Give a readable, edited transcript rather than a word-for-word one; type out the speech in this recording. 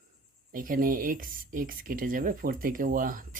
এখানে x x কেটে যাবে, ফোর থেকে।